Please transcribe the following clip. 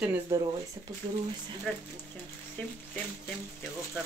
Ти не здоровайся, поздоровайся. Здравствуйте. Всем, всем, всем всего хорошего.